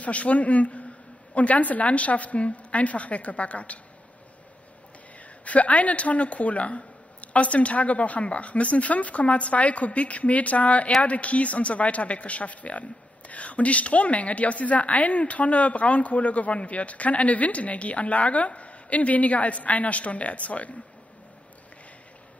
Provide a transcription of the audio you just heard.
Verschwunden und ganze Landschaften einfach weggebaggert. Für eine Tonne Kohle aus dem Tagebau Hambach müssen 5,2 Kubikmeter Erde, Kies und so weiter weggeschafft werden. Und die Strommenge, die aus dieser einen Tonne Braunkohle gewonnen wird, kann eine Windenergieanlage in weniger als einer Stunde erzeugen.